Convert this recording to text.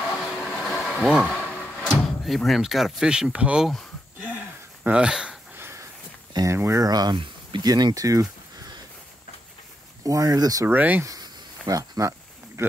Whoa. Abraham's got a fishing pole. Yeah. And we're beginning to wire this array. Well, not.